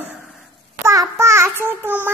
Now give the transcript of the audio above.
পাপা আসো। তোমার।